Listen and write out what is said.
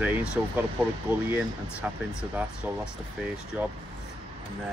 So we've got to put a gully in and tap into that, so that's the first job. And then